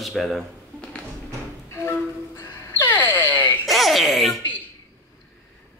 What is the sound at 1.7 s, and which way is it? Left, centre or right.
Music, left.